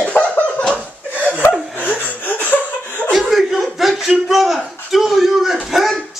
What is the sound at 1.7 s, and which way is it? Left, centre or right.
Laughter, left.